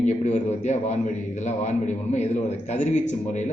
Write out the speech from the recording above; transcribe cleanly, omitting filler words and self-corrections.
எப்படி வருது பார்த்தியா? வான்வெளி. இதெல்லாம் வான்வெளி மூலமாக எதில் வருது? கதிர்வீச்சு முறையில்.